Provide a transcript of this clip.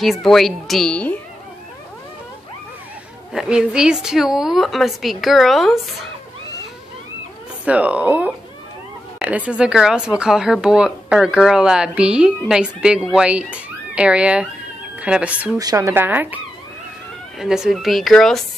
He's boy D. That means these two must be girls. So this is a girl, so we'll call her boy or girl B. Nice big white area, kind of a swoosh on the back. And this would be girl.